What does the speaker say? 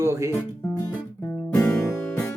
Дороги.